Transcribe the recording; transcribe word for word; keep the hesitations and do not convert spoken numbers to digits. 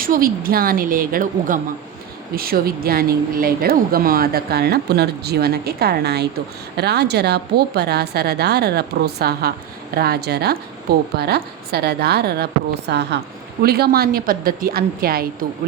ವಿಶ್ವವಿದ್ಯಾನಿಲಯಗಳ ಉಗಮ. ವಿಶ್ವವಿದ್ಯಾನಿಲಯಗಳ ಉಗಮವಾದ ಕಾರಣ ಪುನರುಜ್ಜೀವನಕ್ಕೆ ಕಾರಣ ಆಯಿತು. ರಾಜರ, ಪೋಪರ, ಸರದಾರರ ಪ್ರೋತ್ಸಾಹ. ರಾಜರ, ಪೋಪರ, ಸರದಾರರ ಪ್ರೋತ್ಸಾಹ. ಉಳಿಗಮಾನ್ಯ ಪದ್ಧತಿ ಅಂತ್ಯ ಆಯಿತು.